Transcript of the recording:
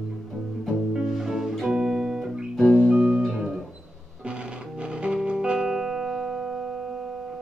(no speech)